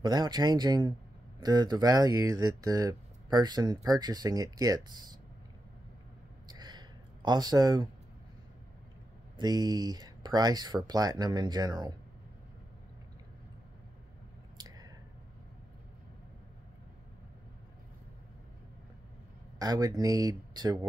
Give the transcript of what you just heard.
Without changing the value that the person purchasing it gets. Also, the price for platinum in general. I would need to